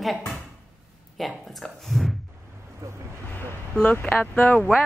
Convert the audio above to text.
Okay. Yeah, let's go. Look at the weather.